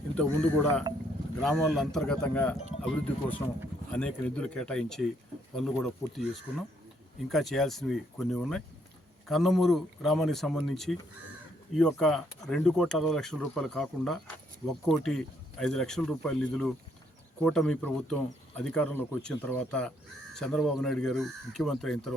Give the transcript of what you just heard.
ఇంతకుముందు కూడా గ్రామాల అంతర్గతంగా అభివృద్ధి కోసం అనేక నిధులు కేటాయించి పనులు కూడా పూర్తి చేసుకున్నాం. ఇంకా చేయాల్సినవి కొన్ని ఉన్నాయి. కందమూరు గ్రామానికి సంబంధించి ఈ యొక్క 2,60,00,000 రూపాయలు కాకుండా 1,05,00,000 రూపాయల నిధులు కూటమి ప్రభుత్వం అధికారంలోకి వచ్చిన తర్వాత, చంద్రబాబు నాయుడు గారు ముఖ్యమంత్రి అయిన తర్వాత.